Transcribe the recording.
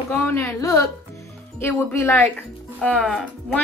Go on there and look, it would be like 1,